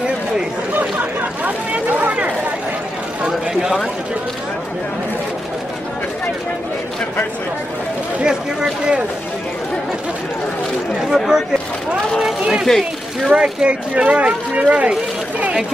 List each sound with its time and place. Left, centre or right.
1.4 s a sound: right
3.3 s a sound: centre
8.2 s speech: centre
11.1 s speech: centre
12.6 s speech: centre
13.3 s speech: right